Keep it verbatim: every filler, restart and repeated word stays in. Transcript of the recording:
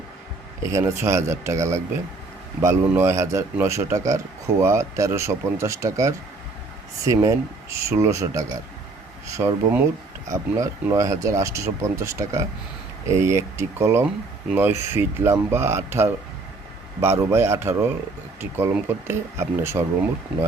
এখানে ছয় হাজার টাকা লাগবে। বালু নয় হাজার নয়শো টাকার, খোয়া তেরোশো পঞ্চাশ টাকার, সিমেন্ট ষোলোশো টাকার। সর্বমোট আপনার নয় হাজার আটশো পঞ্চাশ টাকা। এই একটি কলম নয় ফিট লম্বা, আঠারো বারো বাই আঠারো একটি কলম করতে আপনার সর্বমোট নয়।